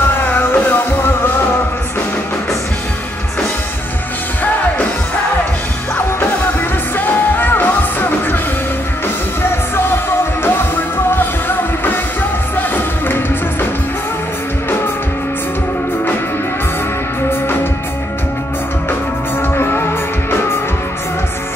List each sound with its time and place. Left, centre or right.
0.3 s music: left
7.3 s music: left
10.4 s music: left
19.4 s music: left